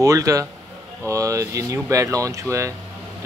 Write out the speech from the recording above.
Gold का, और ये new bat launch हुआ है। तो।